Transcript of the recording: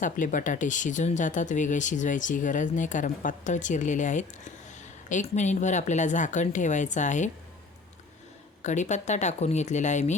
आपले बटाटे शिजून जातात, वेगळे शिजवायची गरज नाही, कारण पातळ चिरलेले आहेत. 1 मिनिटभर आपल्याला झाकण ठेवायचं आहे. कढीपत्ता टाकून घेतलेला आहे मी.